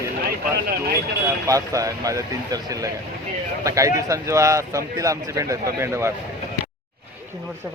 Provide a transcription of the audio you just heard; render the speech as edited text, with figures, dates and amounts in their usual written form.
जवळपास दोन, चार, पाच, सहा आणि माझ्या तीन चार शिल्लक आहे. आता काही दिवसांनी जेव्हा संपतील आमचे भेंड, तेव्हा भेंड वाट. 3 वर्ष.